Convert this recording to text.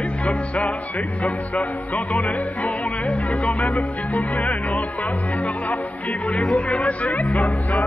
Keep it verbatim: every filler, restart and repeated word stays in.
Comme ça, c'est comme ça, quand on aime, on aime quand même, il faut bien en passer par là. Qui voulez-vous faire, c'est comme ça.